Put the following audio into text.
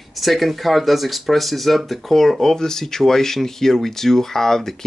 Second card does expresses up the core of the situation. Here we do have the King.